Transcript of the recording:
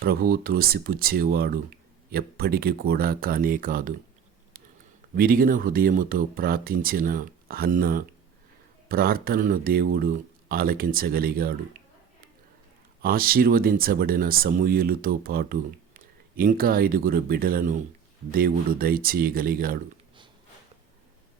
ప్రభువు త్రోసిపుచ్చేవాడు ఎప్పటికీ కూడా కానే కాదు. విరిగిన హృదయముతో ప్రార్థించిన హన్నా ప్రార్థనను దేవుడు ఆలకించగలిగాడు. ఆశీర్వదించబడిన సమూయేలుతో పాటు ఇంకా 5 బిడ్డలను దేవుడు దయచేయగలిగాడు.